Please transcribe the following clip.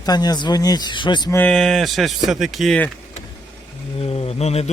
Таня дзвонить, щось ми ще ж все-таки, ну не.